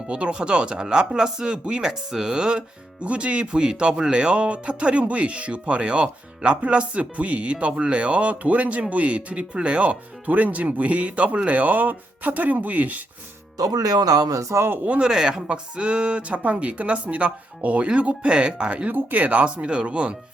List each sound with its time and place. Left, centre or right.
0.1 s speech: right
1.9 s speech: centre; by 9.5 s right
9.5 s speech: right
9.7 s speech: right
14.5 s speech: right
15.0 s speech: centre
18.9 s speech: right